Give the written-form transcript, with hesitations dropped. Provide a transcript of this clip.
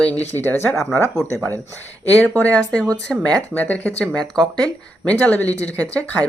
English literature আপনারা পড়তে পারেন। এরপরে আসতে হচ্ছে ম্যাথ। ম্যাথের ক্ষেত্রে math cocktail, mental এবিলিটির ক্ষেত্রে।